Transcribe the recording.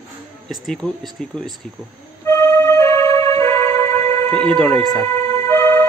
इसकी को, इसकी को, इसकी को, फिर ये दोनों एक साथ।